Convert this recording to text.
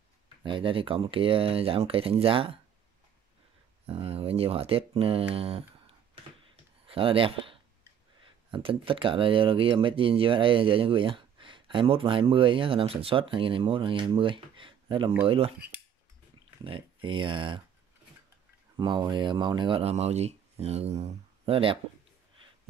Đấy, đây thì có một cái giá, một cái thánh giá với nhiều họa tiết khá là đẹp. Tất cả đây đều là ghi Made in USA dưới nha quý vị nhé. 21 và 20 nhé, còn năm sản xuất 2021 và 2020, rất là mới luôn. Đấy thì màu này gọi là màu gì? Rất là đẹp.